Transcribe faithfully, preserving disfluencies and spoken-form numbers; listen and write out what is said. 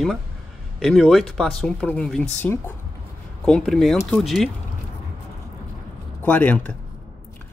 M oito passa um por um vinte e cinco, comprimento de quarenta.